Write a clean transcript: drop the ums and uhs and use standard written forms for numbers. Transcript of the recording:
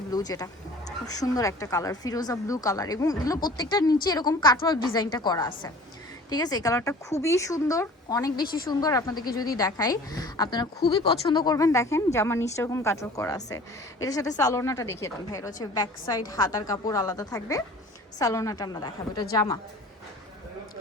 Blue যেটা খুব সুন্দর একটা কালার, ফিরোজা ব্লু কালার। এবং এগুলো প্রত্যেকটার নিচে এরকম কাটওয়ার্ক ডিজাইনটা করা আছে, ঠিক আছে? এই কালারটা খুবই সুন্দর, অনেক বেশি সুন্দর। আপনাদেরকে যদি দেখাই আপনারা খুবই পছন্দ করবেন। দেখেন জামার নিচটা এরকম কাটওয়ার্ক করা আছে। এটার সাথে সালোনাটা দেখিয়ে দেন ভাই। এটা হচ্ছে ব্যাক সাইড, হাতার কাপড় আলাদা থাকবে। সালোনাটা আমরা দেখাবো। এটা জামা।